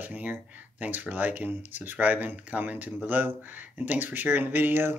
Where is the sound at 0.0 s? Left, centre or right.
Right.